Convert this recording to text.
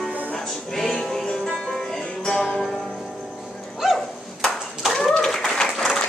Not your baby anymore.